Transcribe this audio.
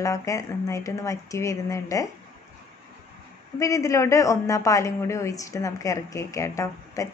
വെള്ളമൊക്കെ നന്നായിട്ടൊന്ന് വറ്റി വരുന്നുണ്ട്. പിന്നെ ഇതിലോട്ട് ഒന്നാ പാലും കൂടി ഒഴിച്ചിട്ട് നമുക്ക് ഇറക്കി വയ്ക്കാം കേട്ടോ. അപ്പം.